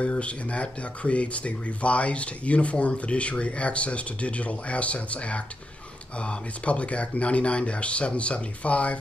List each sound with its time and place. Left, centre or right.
0.0 s speech: left